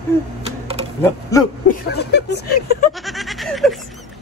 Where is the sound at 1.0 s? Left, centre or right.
Centre.